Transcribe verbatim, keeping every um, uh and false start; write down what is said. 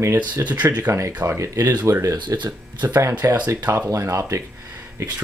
I mean, it's it's a Trijicon A C O G. It, it is what it is. It's a it's a fantastic top-of-line optic.